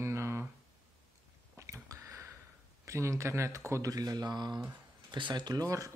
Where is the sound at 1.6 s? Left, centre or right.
Right.